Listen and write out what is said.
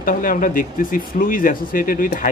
তাহলে আমরা দেখতেছি flu is associated with high.